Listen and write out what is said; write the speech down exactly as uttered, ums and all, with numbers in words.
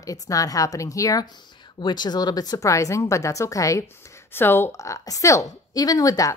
It's not happening here, which is a little bit surprising, but that's okay. So uh, still, even with that,